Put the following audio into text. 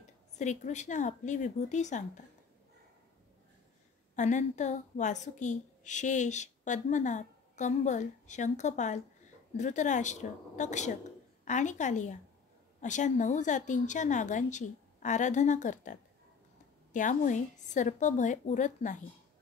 श्रीकृष्ण आपली विभूती सांगतात. अनंत, वासुकी, शेष, पद्मनाभ, कंबल, शंखपाल, धृतराष्ट्र, तक्षक आणि कालिया अशा 9 जातींच्या नागांची आराधना करतात. त्यामुळे सर्पभय उरत नाही.